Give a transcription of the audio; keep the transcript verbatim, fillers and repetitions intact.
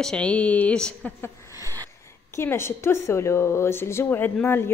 عيش. كيما شتو الثلوج، الجو عندنا.